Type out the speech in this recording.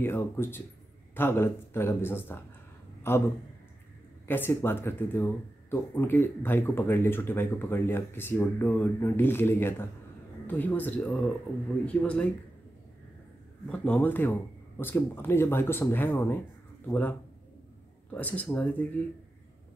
कुछ था, गलत तरह का बिजनेस था। अब कैसे बात करते थे वो, तो उनके भाई को पकड़ लिया, छोटे भाई को पकड़ लिया, किसी वो डील के लिए गया था, तो he was like बहुत नॉर्मल थे वो। उसके अपने जब भाई को समझाया उन्होंने तो बोला, तो ऐसे समझा देते कि।